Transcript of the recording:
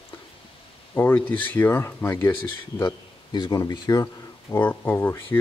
Or it is here, my guess is that it's gonna be here, or over here.